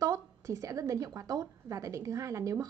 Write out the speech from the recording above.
Tốt thì sẽ dẫn đến hiệu quả tốt, và giả định thứ hai là nếu mà.